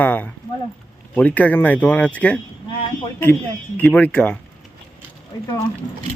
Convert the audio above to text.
বলো। পরীক্ষা কেন নাই তোমার আজকে? হ্যাঁ, পরীক্ষা দিতে যাচ্ছি। কি পরীক্ষা? ওই তো।